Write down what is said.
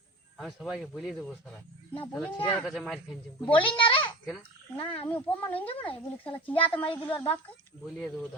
আমি সবাইকে বলিয়ে দেবো শালা। না বলি না। ছেলের কাছে মার খেয়েছি। বলি না রে। কেন? না, আমি অপমান হয়ে যাবো না, বলি শালা চিল্লাতে মারি দিল আর বাপকে। বলিয়ে দেবো।